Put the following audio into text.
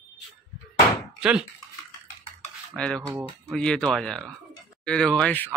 चल भाई देखो वो ये तो आ जाएगा। ये देखो भाई।